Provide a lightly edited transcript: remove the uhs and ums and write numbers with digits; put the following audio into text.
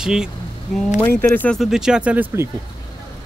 Și mă interesează de ce ați ales plicul.